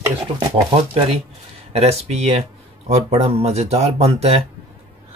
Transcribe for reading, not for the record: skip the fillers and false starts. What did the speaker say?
दोस्तों बहुत प्यारी रेसिपी है और बड़ा मज़ेदार बनता है।